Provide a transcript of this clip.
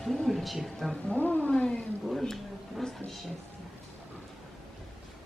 Стульчик там. Ой, боже, просто счастье.